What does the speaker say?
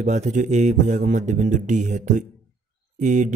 बात है जो AB भुजा का मध्य बिंदु D है, तो AD।